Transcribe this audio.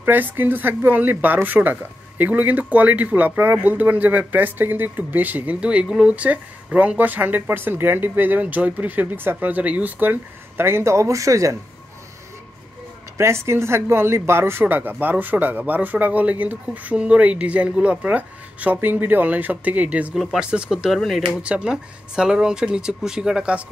Price কিন্তু থাকবে only 1200 টাকা। এগুলো কিন্তু কোয়ালিটিফুল। আপনারা বলতে পারেন যে ভাই প্রাইসটা কিন্তু একটু বেশি, কিন্তু এগুলো হচ্ছে রং কস 100% গ্যারান্টি পেয়ে যাবেন। জয়পুরি ফেব্রিক্স আপনারা যারা ইউজ করেন তারা কিন্তু অবশ্যই জানেন। প্রাইস কিন্তু থাকবে অনলি 1200 টাকা, 1200 টাকা, 1200 টাকা হলে কিন্তু খুব সুন্দর এই ডিজাইনগুলো আপনারা shopping video online shop থেকে এই ড্রেসগুলো পারচেস করতে পারবেন। এটা হচ্ছে আপনার সালোয়ার অংশের নিচে কুশি কাটা কাজ।